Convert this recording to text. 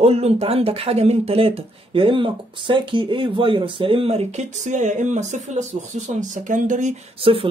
أقول له انت عندك حاجة من ثلاثة، يا اما Coxsackie A virus، يا اما Rickettsia، يا اما سيفلس، وخصوصا secondary syphilis.